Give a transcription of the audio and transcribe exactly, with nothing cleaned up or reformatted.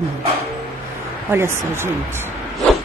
Olha só, gente.